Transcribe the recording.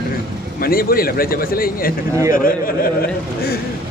Maknanya boleh lah belajar bahasa lain kan? Ya, boleh, boleh, boleh.